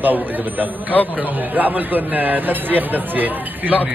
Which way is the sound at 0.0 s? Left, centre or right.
Right.